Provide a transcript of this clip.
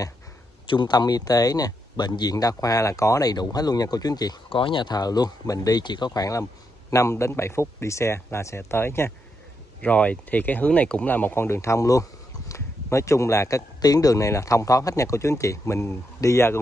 Trung tâm y tế nè, bệnh viện đa khoa là có đầy đủ hết luôn nha cô chú anh chị. Có nhà thờ luôn, mình đi chỉ có khoảng là 5 đến 7 phút đi xe là sẽ tới nha. Rồi thì cái hướng này cũng là một con đường thông luôn. Nói chung là cái tuyến đường này là thông thoáng hết nha cô chú anh chị. Mình đi ra.